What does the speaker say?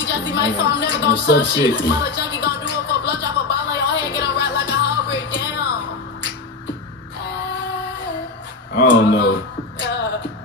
Jesse Mike, so I'm never gonna suck shit. Mother junkie gon' do it for blood, drop a ball on your head, get a rat like a whole brick down. I don't know. Yeah.